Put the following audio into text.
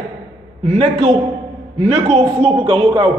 Nneke ofu okwu ka nwoke ahụ.